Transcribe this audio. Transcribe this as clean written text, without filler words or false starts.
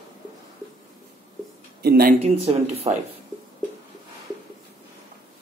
In 1975,